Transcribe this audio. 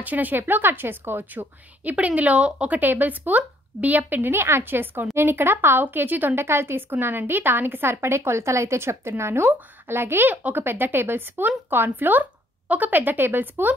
నచ్చిన షేప్లో కట్ చేసుకోవచ్చు. ఇప్పుడు ఇందులో ఒక టేబుల్ స్పూన్ బియ్యం పిండిని యాడ్ చేసుకోండి. నేను ఇక్కడ పావు కేజీ దొండకాయలు తీసుకున్నానండి, దానికి సరిపడే కొలతలు అయితే చెప్తున్నాను. అలాగే ఒక పెద్ద table spoon cornflour, ఒక పెద్ద టేబుల్ స్పూన్